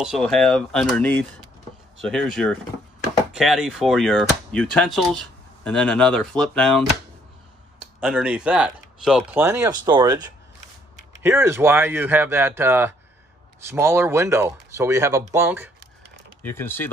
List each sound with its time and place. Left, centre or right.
0.0 s speech: centre
8.0 s speech: centre
11.2 s speech: centre
16.4 s speech: centre